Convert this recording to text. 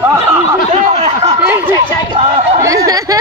Check, check, check.